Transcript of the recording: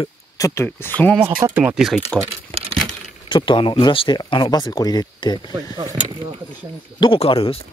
ちょっと、そのまま測ってもらっていいですか、一回。ちょっと濡らして、バスこれ入れて。はい、あ、外しちゃいます。どこかある？